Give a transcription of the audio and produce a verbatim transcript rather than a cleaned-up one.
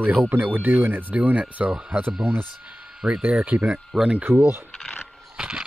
Hoping it would do, and it's doing it. So that's a bonus right there, keeping it running cool.